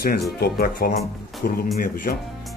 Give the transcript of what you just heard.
Toprak falan kurulumunu yapacağım.